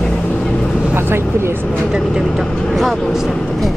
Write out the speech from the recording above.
赤いプリウスの。見た見た見た。カーボンした。